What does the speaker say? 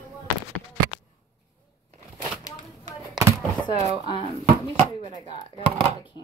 So, let me show you what I got. I got a lot of candy.